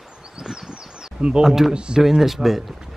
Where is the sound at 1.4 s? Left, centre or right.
Centre.